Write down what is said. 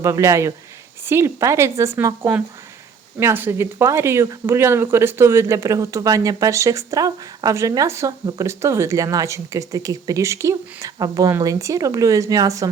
Добавляю сіль, перець за смаком. М'ясо відварюю, бульйон використовую для приготування перших страв, а вже м'ясо використовую для начинки ось таких пиріжків або млинці роблю із м'ясом.